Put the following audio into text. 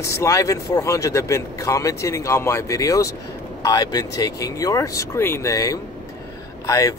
Sliven 400 have been commenting on my videos. I've been taking your screen name. I've